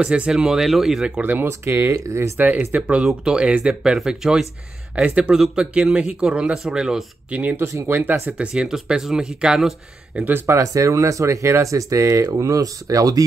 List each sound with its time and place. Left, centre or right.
0.0 s speech: centre
1.2 s speech: right
1.5 s speech: right
2.0 s speech: right
2.6 s speech: right
3.0 s speech: centre
7.2 s speech: right
7.8 s speech: right
8.4 s speech: centre
10.2 s speech: right
10.5 s speech: right
12.3 s speech: right